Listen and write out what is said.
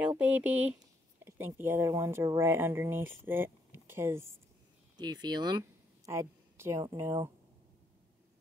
Hello, baby. I think the other ones are right underneath it, because... Do you feel them? I don't know.